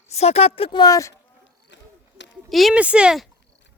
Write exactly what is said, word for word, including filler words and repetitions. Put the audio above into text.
Sakatlık var. İyi misin?